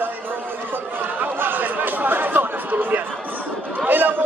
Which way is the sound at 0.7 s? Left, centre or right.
Right.